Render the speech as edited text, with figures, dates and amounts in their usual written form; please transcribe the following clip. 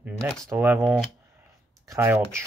Next Level. Kyle